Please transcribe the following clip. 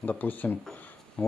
Допустим,